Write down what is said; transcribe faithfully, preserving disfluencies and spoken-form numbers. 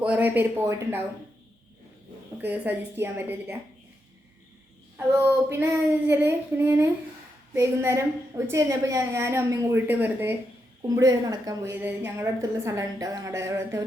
കുറേ പേര് പോയിട്ടുണ്ടാവും, നമുക്ക് സജസ്റ്റ് ചെയ്യാൻ പറ്റത്തില്ല. അപ്പോൾ പിന്നെ വെച്ചാൽ പിന്നെ ഞാൻ വൈകുന്നേരം ഉച്ച കഴിഞ്ഞപ്പോൾ ഞാൻ ഞാനും അമ്മയും കൂടിയിട്ട് വെറുതെ കുമ്പിടി വരെ നടക്കാൻ പോയി. അതായത് ഞങ്ങളുടെ അടുത്തുള്ള സ്ഥലമാണ് കേട്ടോ, ഞങ്ങളുടെ അടുത്ത്.